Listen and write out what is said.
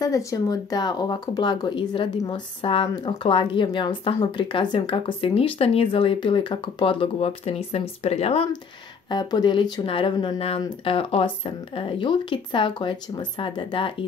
Sada ćemo da ovako blago izradimo sa oklagijom. Ja vam stalno prikazujem kako se ništa nije zalepilo i kako podlogu uopšte nisam isprljala. Podelit ću naravno na 8 juvkica koje ćemo sada da